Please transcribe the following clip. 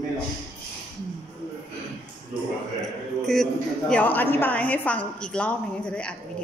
ไม่หรอก คือเดี๋ยวอธิบายให้ฟังอีกรอบนึงจะได้อัดวิดี